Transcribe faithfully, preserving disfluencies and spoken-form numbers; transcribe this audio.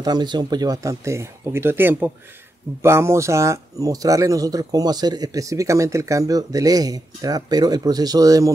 Transmisión pues lleva bastante, un poquito de tiempo. Vamos a mostrarle nosotros cómo hacer específicamente el cambio del eje, ¿verdad? Pero el proceso de desmontaje.